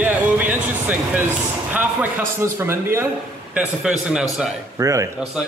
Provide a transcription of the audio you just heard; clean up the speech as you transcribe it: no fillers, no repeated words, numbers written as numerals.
Yeah, it will be interesting because half my customers from India, that's the first thing they'll say. Really? They'll say,